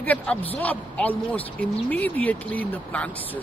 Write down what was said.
They get absorbed almost immediately in the plant system.